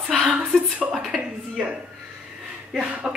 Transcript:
Zu Hause zu organisieren. Ja, okay.